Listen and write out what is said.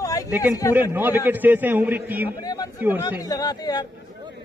लेकिन पूरे 9 विकेट शेष हैं उमरी टीम की ओर से। लगाते यार।